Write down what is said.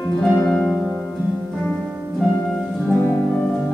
(no speech)